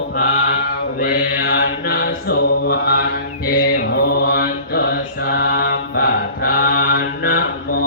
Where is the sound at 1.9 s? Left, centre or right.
Left.